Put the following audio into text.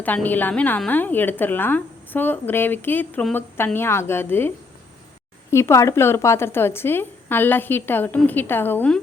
தண்ணி எல்லாமே நாம் எடுத்துடலாம். ஸோ கிரேவிக்கு ரொம்ப தண்ணியாக ஆகாது. இப்போ அடுப்பில் ஒரு பாத்திரத்தை வச்சு நல்லா ஹீட் ஆகட்டும். ஹீட் ஆகவும்.